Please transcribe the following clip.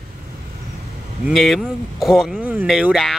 Nhiễm khuẩn niệu đạo.